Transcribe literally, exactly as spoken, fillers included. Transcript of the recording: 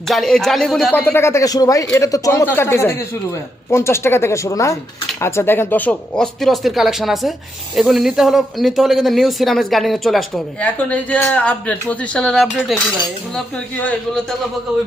জালি, এই জালিগুলি কত টাকা থেকে শুরু ভাই? এটা তো চমৎকার ডিজাইন। থেকে শুরু ভাই। পঞ্চাশ টাকা থেকে শুরু না? আচ্ছা দেখেন দর্শক, অস্থির অস্থির কালেকশন আছে। এগুলি নিতে হলো নিতে হলে কিন্তু নিউ সিরামিক্স গার্ডেনে চলে আসতে হবে। এখন এই যে আপডেট, পঁচিশ সালের আপডেট, এগুলো এগুলো আপনার কি হয়, এগুলো তেলা পোকা ওই।